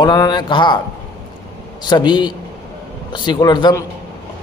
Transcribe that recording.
मौलाना ने कहा, सभी सेकुलरिज्म।